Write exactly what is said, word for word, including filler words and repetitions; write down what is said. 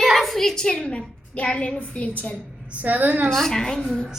Full içerim ben. Diğerlerini full içerim. Sırada ne var? Shiny.